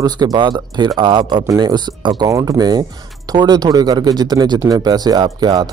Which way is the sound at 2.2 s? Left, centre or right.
Right.